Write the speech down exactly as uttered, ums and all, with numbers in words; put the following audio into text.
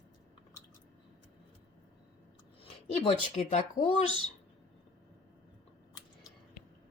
І бочки також.